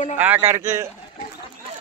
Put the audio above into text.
आ करके।